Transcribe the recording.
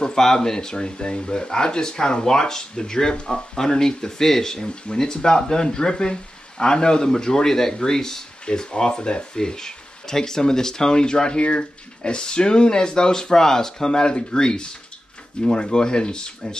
For 5 minutes or anything, but I just kind of watch the drip underneath the fish, and when it's about done dripping, I know the majority of that grease is off of that fish. Take some of this Tony's right here. As soon as those fries come out of the grease, you want to go ahead and